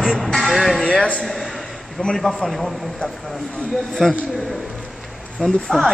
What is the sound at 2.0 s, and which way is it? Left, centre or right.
Speech, centre.